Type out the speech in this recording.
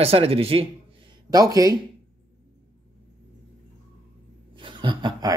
Começar a dirigir? Dá ok.